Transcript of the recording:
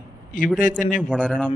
ഇവിടെ തന്നെ വളരണം.